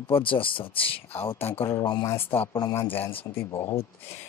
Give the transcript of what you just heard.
ଜବରଦସ୍ତ ଅଛି। ଆଉ ତାଙ୍କର ରୋମାନ୍ସ ତ ଆପଣମାନେ ଜାଣିଛନ୍ତି ବହୁତ।